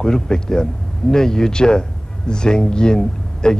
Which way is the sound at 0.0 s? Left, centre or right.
Centre.